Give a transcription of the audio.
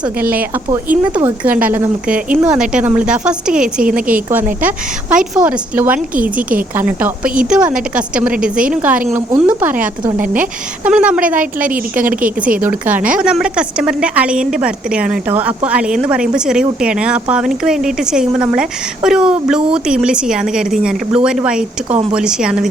സുഖല്ലേ? അപ്പോൾ ഇന്നത്തെ വർക്ക് കണ്ടാലോ നമുക്ക്. ഇന്ന് വന്നിട്ട് നമ്മളിതാ ഫസ്റ്റ് ചെയ്യുന്ന കേക്ക് വന്നിട്ട് വൈറ്റ് ഫോറസ്റ്റിൽ 1 kg കേക്കാണ് കേട്ടോ. അപ്പോൾ ഇത് വന്നിട്ട് കസ്റ്റമർ ഡിസൈനും കാര്യങ്ങളും ഒന്നും പറയാത്തത് കൊണ്ട് തന്നെ നമ്മൾ നമ്മുടേതായിട്ടുള്ള രീതിക്ക് അങ്ങോട്ട് കേക്ക് ചെയ്ത് കൊടുക്കുകയാണ്. അപ്പോൾ നമ്മുടെ കസ്റ്റമറിന്റെ അളിയന്റെ ബർത്ത്ഡേ ആണ് കേട്ടോ. അപ്പോൾ അളിയെന്ന് പറയുമ്പോൾ ചെറിയ കുട്ടിയാണ്. അപ്പോൾ അവനക്ക് വേണ്ടിയിട്ട് ചെയ്യുമ്പോൾ നമ്മൾ ഒരു ബ്ലൂ തീമിൽ ചെയ്യാമെന്ന് കരുതി ഞാൻ blue and white കോമ്പോയിൽ ചെയ്യാമെന്ന്.